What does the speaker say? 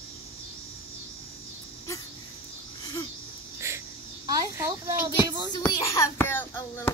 I hope that I'll be able sweet after a little.